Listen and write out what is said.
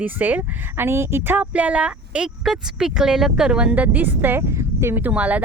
दिसेल. आणि इथं आपल्याला एकच पिकलेलं करवंद दिसतंय, ते मी तुम्हाला.